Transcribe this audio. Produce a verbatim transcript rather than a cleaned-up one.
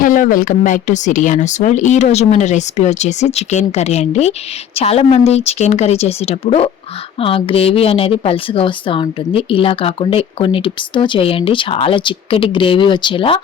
Hello, welcome back to Siri Anu's World. ఈరోజు మన recipe వచ్చేసి చికెన్ కర్రీ అండి. చాలామంది చికెన్ కర్రీ చేసేటప్పుడు గ్రేవీ అనేది పలుచగా వస్తూ ఉంటుంది. ఇలా కాకుండా కొన్ని టిప్స్తో చేయండి, చాలా చిక్కటి గ్రేవీ వచ్చేలా.